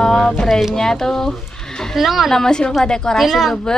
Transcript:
Brandnya tuh nama Silva Dekorasi Brebes.